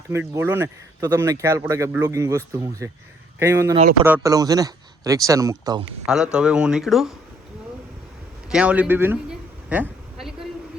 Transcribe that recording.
8 minute બોલો ને તો તમને ખ્યાલ પડે કે બ્લોગિંગ વસ્તુ શું છે. કંઈ વાંધો ના, હાલો ફટાફટ પહેલાં હું છે ને રિક્ષાને મૂકતા હું. હાલો, તો હવે હું નીકળું. ક્યાં ઓલી બીબીનું? હે?